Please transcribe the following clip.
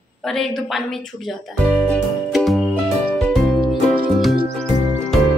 पर एक दो पानी में छूट जाता है।